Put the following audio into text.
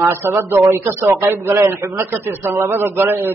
Munaasabadda oo ay ka soo qayb galeen xubno ka tirsan labada gole ee.